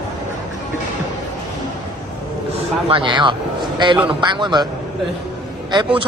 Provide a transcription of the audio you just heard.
មកញ៉ែមកអេលក់នំប៉័ងមួយមើលអេពូ។